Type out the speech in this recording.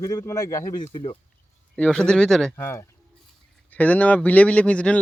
মানে গ্যাসে বেশি ছিল এই ওষুধের ভিতরে। হ্যাঁ, সেই জন্য আমার বিলে বিলে পিঁজড়ে।